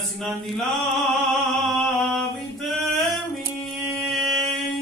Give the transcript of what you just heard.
Συναντιλάβητε.